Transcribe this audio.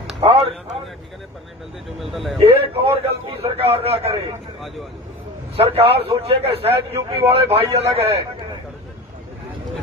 और एक और गलती सरकार ना करे, सरकार सोचे कि शायद यूपी वाले भाई अलग है।